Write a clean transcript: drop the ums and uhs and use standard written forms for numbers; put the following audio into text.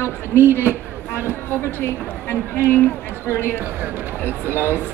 Help the needy out of poverty and pain as early as Excellence.